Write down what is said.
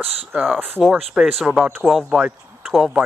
floor space of about 12 by 12 by